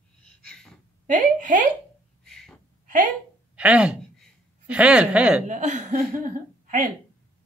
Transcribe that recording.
إيه حيل حيل. حيل حيل حيل. لا. حيل.